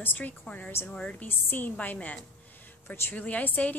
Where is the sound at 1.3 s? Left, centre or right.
Left.